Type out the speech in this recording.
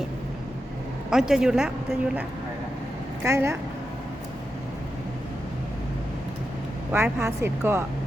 อ๋อ จะหยุดแล้ว จะหยุดแล้ว ใกล้แล้ว ไหว้พระเสร็จก็